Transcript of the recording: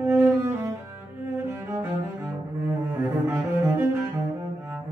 (no speech)